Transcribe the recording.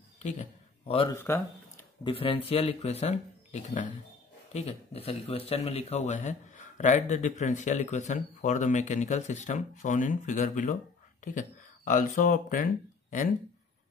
ठीक है, और उसका डिफरेंशियल इक्वेशन लिखना है। ठीक है, जैसा कि क्वेश्चन में लिखा हुआ है, write the differential equation for the mechanical system shown in figure below. ठीक है, also obtain N.